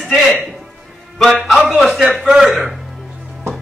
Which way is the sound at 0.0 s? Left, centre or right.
Centre.